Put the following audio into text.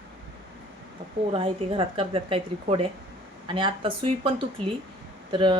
आता पोरं आहे ते घरात करतात काहीतरी खोड्या. आणि आत्ता सुई पण तुटली तर.